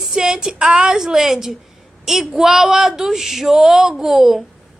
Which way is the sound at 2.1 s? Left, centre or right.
Centre.